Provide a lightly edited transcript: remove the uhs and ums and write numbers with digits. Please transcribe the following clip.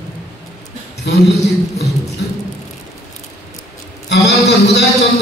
Theology. আমালোকৰ উদয় চন্দ্ৰ।